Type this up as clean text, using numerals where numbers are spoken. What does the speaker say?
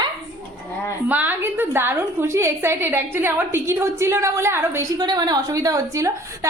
মা কিন্তু দারুণ খুশি, এক্সাইটেড। অ্যাকচুয়ালি আমার টিকিট হচ্ছিল না বলে আরো বেশি করে মানে অসুবিধা হচ্ছিল।